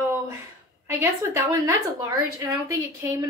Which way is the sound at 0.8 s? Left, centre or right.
Centre.